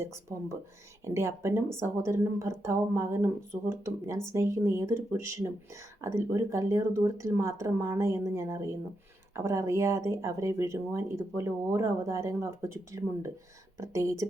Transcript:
Sex bomb. എന്റെ അപ്പനും സഹോദരനും ഭർത്താവും മകനും സുഹൃത്തും ഞാൻ സ്നേഹിക്കുന്ന ഏതൊരു പുരുഷനും അതിൽ ഒരു കല്ലേറു ദൂരത്തിൽ മാത്രമാണ് എന്ന് ഞാൻ അറിയുന്നു. അവർ അറിയാതെ അവരെ വിഴുങ്ങുവാൻ ഇതുപോലെ ഓരോ അവതാരങ്ങളും അവർക്ക് ചുറ്റിലുമുണ്ട്. പ്രത്യേകിച്ച്.